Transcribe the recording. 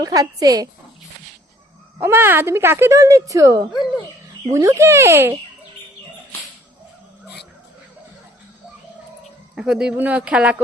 খাচ্ছে। ও মা, তুমি কাকে দোল দিচ্ছ? বুনুকে। এখন দুই বুনু খেলা।